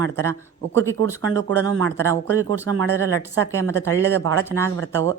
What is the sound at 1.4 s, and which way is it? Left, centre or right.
Speech, right.